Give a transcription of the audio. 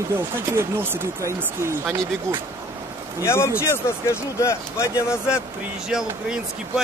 Как відносить українські? Они бегут. Я вам честно скажу, да, 2 дня назад приезжал украинский парень.